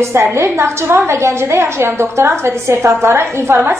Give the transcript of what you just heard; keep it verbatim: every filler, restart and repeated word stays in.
Göstərilir, Naxçıvan və Gəncədə yaşayan doktorant və dissertantlara informasiya.